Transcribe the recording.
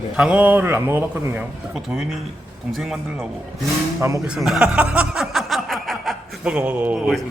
장어를 안 먹어봤거든요. 그 도윤이 동생 만들라고. 다 먹겠습니다. 먹어 먹어 먹어.